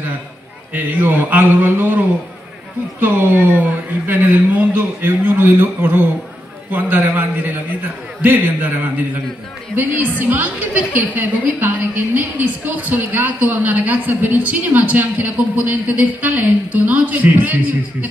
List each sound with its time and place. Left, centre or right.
0.7 s a woman's voice: right